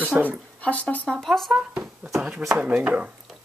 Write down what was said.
That's 100% mango.